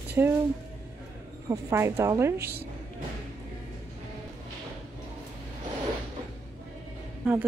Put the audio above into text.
Two for $5. Now